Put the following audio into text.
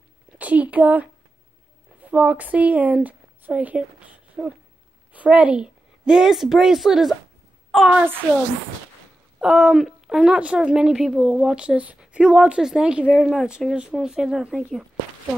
Chica, Foxy, and sorry, I can't, Freddy. This bracelet is awesome. I'm not sure if many people will watch this. If you watch this, thank you very much. I just want to say that. Thank you.